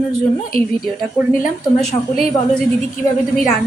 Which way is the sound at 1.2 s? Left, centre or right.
Centre.